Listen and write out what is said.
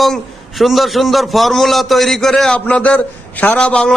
সুন্দর সুন্দর ফর্মুলা তৈরি করে আপনাদের সারা বাংলা।